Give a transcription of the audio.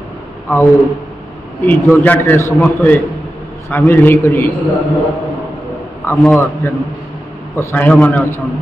ଆଉ ଇ ଯୋଜାଟରେ ସମସ୍ତେ ସାମିଲ ହେଇକରି ଆମର୍ ଯେନ୍ ଅସହାୟମାନେ ଅଛନ୍।